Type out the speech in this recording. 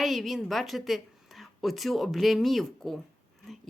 Він, бачите, оцю облямівку.